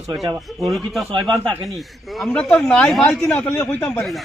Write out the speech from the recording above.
ছয়টা গরু কি তো ছয় বান থাকে নি? আমরা তো নাই ফালছি না, তাহলে কইতাম পারি না।